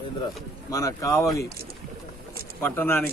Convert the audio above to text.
మన కావలి పట్టణానికి.